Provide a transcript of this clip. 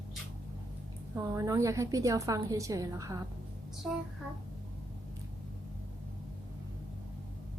อ๋อ น้องอยากให้พี่เดียวฟังเฉยๆเหรอครับ ใช่ครับ